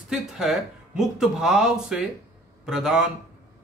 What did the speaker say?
स्थित है, मुक्त भाव से प्रदान।